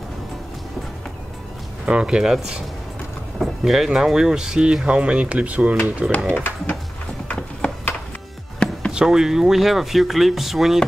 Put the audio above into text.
Okay, that's great. Now we will see how many clips we will need to remove. So we have a few clips we need